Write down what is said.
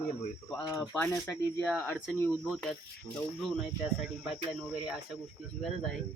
पाण्यासाठी ज्या अडचणी उद्भवतात त्या उद्भवू नये, त्यासाठी पाईपलाईन वगैरे अशा गोष्टीची गरज आहे.